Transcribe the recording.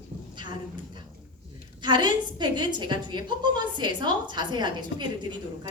다릅니다. 다른 스펙은 제가 뒤에 퍼포먼스에서 자세하게 소개를 드리도록.